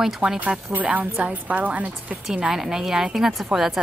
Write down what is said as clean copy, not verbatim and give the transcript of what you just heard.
0.25 fluid ounce size bottle, and it's $59.99. I think that's Sephora, that's